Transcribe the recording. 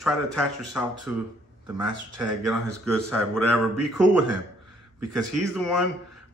Try to attach yourself to the Master Tech, get on his good side, whatever. Be cool with him because he's the one.